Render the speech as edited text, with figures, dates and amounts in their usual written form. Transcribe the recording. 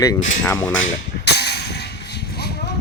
เร่งหาหมองนั่งแหละ